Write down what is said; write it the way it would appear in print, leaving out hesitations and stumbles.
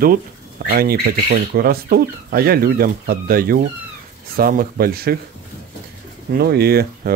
Идут, они потихоньку растут, а я людям отдаю самых больших. Ну и